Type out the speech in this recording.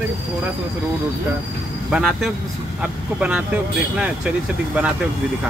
थोड़ा सा बस रोड रोड का बनाते वक्त आपको बनाते वक्त देखना है। चलिए चलिए बनाते वक्त भी दिखा।